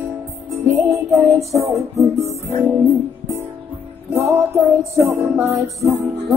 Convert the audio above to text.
你繼續玩笑，我繼續埋藏。